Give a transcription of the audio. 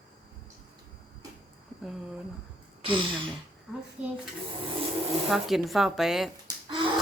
เออเนาะกินค่ะแม่ โอเค ฟ้าวกินฟ้าวไป